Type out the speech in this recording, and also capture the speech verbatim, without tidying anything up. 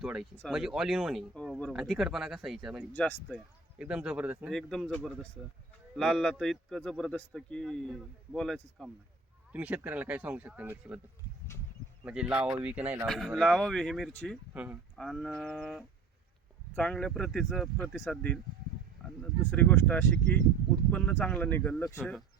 तोडायची. चालेल. म्हणजे all in one आहे. हो, बरोबर. आणि तिखटपणा कसा आहे याच्यामध्ये? जास्त आहे. एकदम जबरदस्त ना? एकदम जबरदस्त. लालला तर इतकं जबरदस्त की बोलायचंच काम नाही. तुम्ही शेतकऱ्यांना काय सांगू शकता मिरचीबद्दल? म्हणजे लावावी की नाही लावावी? लावावी ही मिरची हम्म, हम्म. आणि चांगल्या प्रतीचं प्रतिसाद देईल. आणि दुसरी गोष्ट अशी की उत्पन्न चांगलं निघेल, लक्ष हम्म.